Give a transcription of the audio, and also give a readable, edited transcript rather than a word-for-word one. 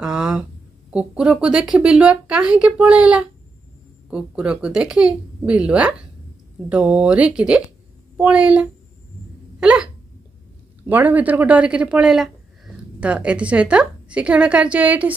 କୁକୁରକୁ ଦେଖି ବିଲୁଆ କାହିଁକି ପଳେଇଲା? କୁକୁରକୁ ଦେଖି ବିଲୁଆ ଡରିକିରି ପଳେଇଲା। ହେଲା, ବଣ ଭିତରକୁ ଡରିକିରି ପଳେଇଲା। ତ ଏଥିସହିତ ଶିକ୍ଷଣ କାର୍ଯ୍ୟ ଏଇଠି।